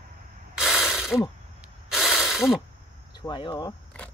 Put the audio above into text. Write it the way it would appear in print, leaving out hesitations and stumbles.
어머, 어머, 좋아요.